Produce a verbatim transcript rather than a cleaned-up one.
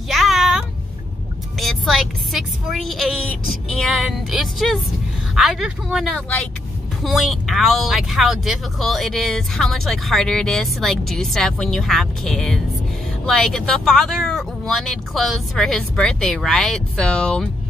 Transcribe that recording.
Yeah, it's like six forty-eight and it's just, I just wanna like point out like how difficult it is, how much like harder it is to like do stuff when you have kids. Like the father wanted clothes for his birthday, right? So